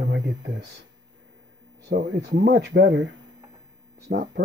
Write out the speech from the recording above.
I get this. So it's much better. It's not perfect.